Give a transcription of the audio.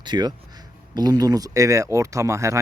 Atıyor. Bulunduğunuz eve, ortama herhangi